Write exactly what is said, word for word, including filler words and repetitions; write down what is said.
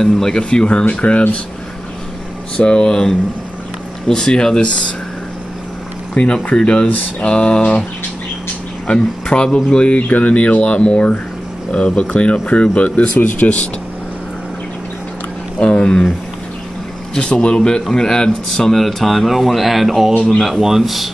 And like a few hermit crabs. So um, we'll see how this cleanup crew does. Uh, I'm probably gonna need a lot more of a cleanup crew, but this was just um, just a little bit. I'm gonna add some at a time. I don't wanna add all of them at once.